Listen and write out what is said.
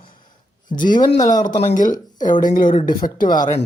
ജീവൻ നിലനിർത്തണമെങ്കിൽ എവിടെയെങ്കിലും ഒരു ഡിഫക്റ്റ് വേറെ.